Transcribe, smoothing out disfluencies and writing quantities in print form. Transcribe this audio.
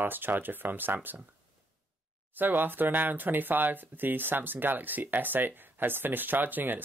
Fast charger from Samsung. So after an hour and 25, the Samsung Galaxy S8 has finished charging and it's